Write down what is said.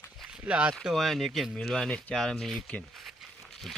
એટલે આજ તો વાય ને એકેન મિલવાની ચાર મેં એકેન.